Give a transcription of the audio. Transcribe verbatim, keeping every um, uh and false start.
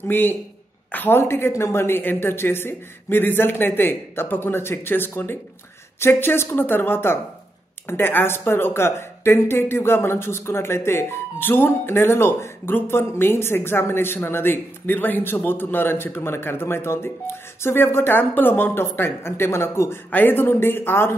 మీ hall ticket నెంబర్ని enter చేసి మీ రిజల్ట్ని అయితే తప్పకుండా చెక్ చేసుకోండి. చెక్ చేసుకున్న తర్వాత అంటే యాజ్ పర్ ఒక టెంటేటివ్గా మనం చూసుకున్నట్లయితే జూన్ నెలలో group one mains examination అన్నది నిర్వహించబోతున్నారు అని చెప్పి మనకు అర్థమవుతోంది. So we have got ample amount of time, అంటే మనకు ఐదు నుండి ఆరు.